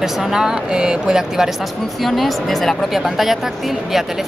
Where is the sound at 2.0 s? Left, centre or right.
Centre.